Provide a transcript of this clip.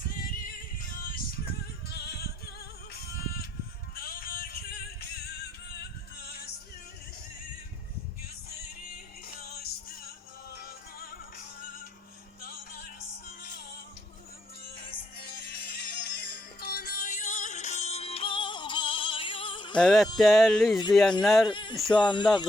Evet değerli izleyenler, şu anda